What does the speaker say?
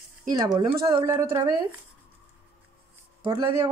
Y la volvemos a doblar otra vez por la diagonal.